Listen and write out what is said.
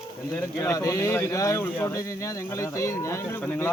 എന്തെങ്കിലും അതേ വികാരം ഉൾക്കൊണ്ട് തന്നെയാണ് ഞങ്ങൾ ചെയ്യുന്നത്. ഞങ്ങൾ നിങ്ങൾ.